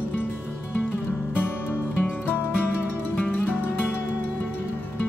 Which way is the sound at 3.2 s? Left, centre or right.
Left.